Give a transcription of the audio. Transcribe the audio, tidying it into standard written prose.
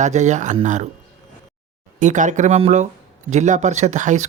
రాజయ్య అన్నారు. ఈ కార్యక్రమంలో జిల్లా పరిషత్ హై.